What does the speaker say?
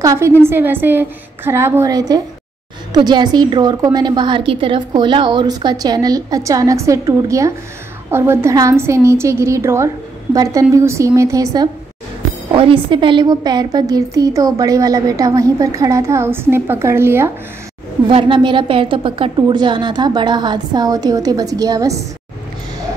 काफ़ी दिन से वैसे ख़राब हो रहे थे। तो जैसे ही ड्रॉर को मैंने बाहर की तरफ खोला और उसका चैनल अचानक से टूट गया और वो धड़ाम से नीचे गिरी ड्रॉर, बर्तन भी उसी में थे सब। और इससे पहले वो पैर पर गिरती तो बड़े वाला बेटा वहीं पर खड़ा था, उसने पकड़ लिया, वरना मेरा पैर तो पक्का टूट जाना था। बड़ा हादसा होते होते बच गया बस।